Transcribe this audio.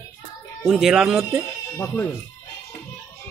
কোন জেলার মধ্যে? বাঁকুড়া জেলা।